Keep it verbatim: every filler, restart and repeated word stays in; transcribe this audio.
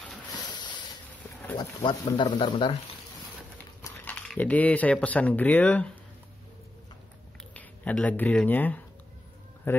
What, what, bentar, bentar, bentar. Jadi saya pesan grill. Ini adalah grillnya.